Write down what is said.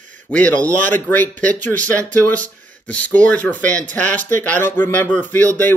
We had a lot of great pictures sent to us. The scores were fantastic. I don't remember a field day.